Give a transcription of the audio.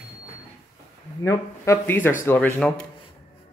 Nope. Oh, these are still original.